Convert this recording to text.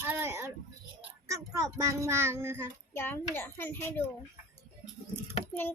อร่อยอร่อย กรอบๆบางๆนะคะเดี๋ยวหั่นให้ดู มัน